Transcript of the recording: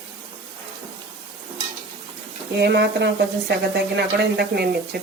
ఏమాత్రం కొంచెం సెగ తగ్గినా కూడా ఇందాక నేను మీకు